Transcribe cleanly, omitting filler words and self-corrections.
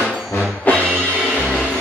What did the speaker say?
(no speech)